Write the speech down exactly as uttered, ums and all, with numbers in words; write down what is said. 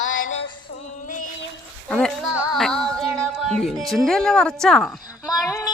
അതെ, ബിഞ്ചുന്റെ അല്ലേ പറിച്ചാ?